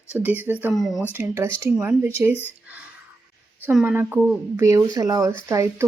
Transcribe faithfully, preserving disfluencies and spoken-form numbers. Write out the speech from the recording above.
So this was the most interesting one, which is, so మనకు waves ఎలా వస్తాయి.